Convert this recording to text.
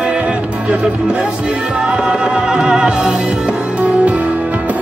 Και πέφτουνε ψηλά.